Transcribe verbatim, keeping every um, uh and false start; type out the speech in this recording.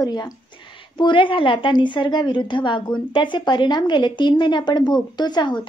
करूया. पुरे झालं आता निसर्गाविरुद्ध वागून. त्याचे परिणाम गेले तीन महिने आपण भोगतोच आहोत.